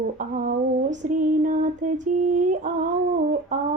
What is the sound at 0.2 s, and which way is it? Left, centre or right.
Female singing, right.